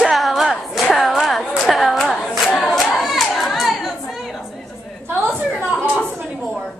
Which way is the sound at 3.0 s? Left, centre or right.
Centre.